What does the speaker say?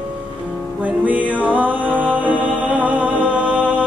When we all.